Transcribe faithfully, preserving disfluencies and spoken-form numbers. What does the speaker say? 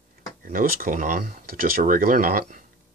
Your nose cone on with just a regular knot.